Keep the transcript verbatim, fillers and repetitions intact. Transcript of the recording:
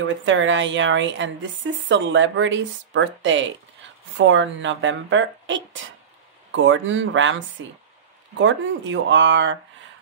With Third Eye Yari, and this is Celebrity's Birthday for November eighth. Gordon Ramsay. Gordon, you are